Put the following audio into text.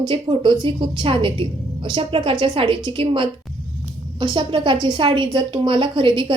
तुमचे फोटोजही खूप छान येतील. अशा प्रकारच्या साडीची किंमत, अशा प्रकारची साडी जर तुम्हाला खरेदी.